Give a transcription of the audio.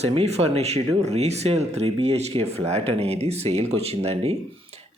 Semi furnished resale 3 BHK flat అనేది సేల్కి వచ్చిందండి.